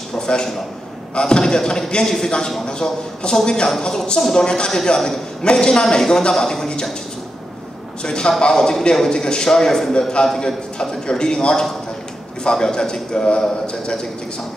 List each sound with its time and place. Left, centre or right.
0.1 s a sound: centre
1.2 s a man's voice: left
8.0 s a man's voice: left